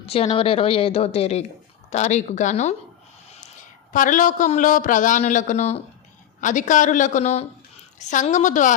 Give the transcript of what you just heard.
జనవరి 25వ తారీఖు గాను పరలోకంలో ప్రధానులకును అధికారులకును సంఘము ద్వారా.